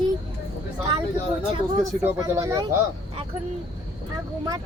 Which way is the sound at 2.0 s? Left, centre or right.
Centre.